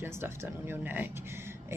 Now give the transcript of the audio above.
And stuff done on your neck.